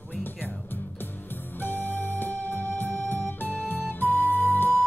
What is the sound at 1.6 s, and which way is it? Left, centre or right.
Music, left.